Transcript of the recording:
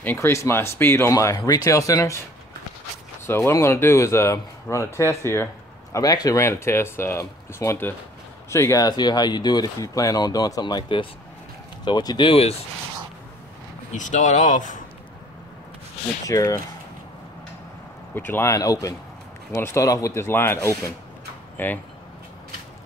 Increase my speed on my retail centers. So what I'm going to do is run a test here. I've actually ran a test. Just wanted to show you guys here how you do it if you plan on doing something like this. So what you do is you start off with your line open. You want to start off with this line open, okay?